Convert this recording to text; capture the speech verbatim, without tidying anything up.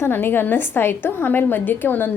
ನನಗೆ ಅನ್ನಿಸ್ತಾ ಇತ್ತು. ಆಮೇಲೆ ಮಧ್ಯಕ್ಕೆ ಒಂದೊಂದು.